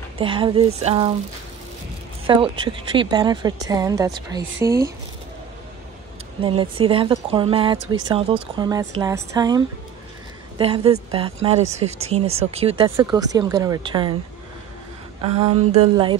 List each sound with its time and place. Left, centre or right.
0.2 s a woman's voice: centre
2.2 s speech: centre
6.4 s speech: centre
10.6 s a woman's voice: centre
15.2 s a woman's voice: centre